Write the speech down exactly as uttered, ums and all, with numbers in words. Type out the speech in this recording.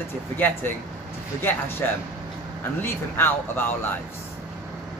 Of forgetting to forget Hashem and leave Him out of our lives.